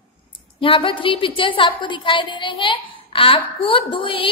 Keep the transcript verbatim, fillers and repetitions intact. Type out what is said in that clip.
यहाँ पर three pictures आपको दिखाई दे रहे हैं। आपको दो एक।